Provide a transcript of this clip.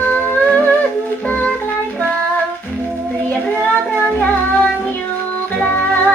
สุขตาไกลฝั่งเปรียบรักเรายังอยู่ไกล